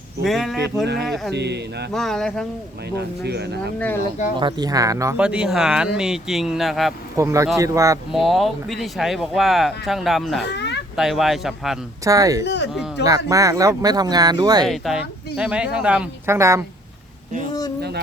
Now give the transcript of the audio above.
แม่และเพิ่นและอัน FC นะ มาแล้วทั้ง ไม่น่าเชื่อนะครับ นั้นแน่แล้วก็ ปาฏิหาริย์เนาะ ปาฏิหาริย์มีจริงนะครับ ผมเราคิดว่า หมอวินิจฉัยบอกว่าช่างดำน่ะ ไตวายฉับพลัน ใช่ หนักมากแล้วไม่ทำงานด้วย ใช่ไตใช่ไหมช่างดำ ช่างดำ ช่างดำ